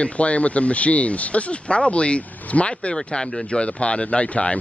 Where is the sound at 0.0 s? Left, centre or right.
Left.